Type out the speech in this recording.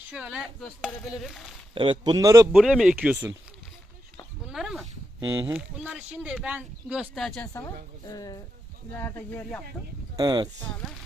Şöyle gösterebilirim. Evet, bunları buraya mı ekiyorsun? Bunları mı? Hı hı. Bunları şimdi ben göstereceğim sana. İleride yer yaptım. Evet. Sana.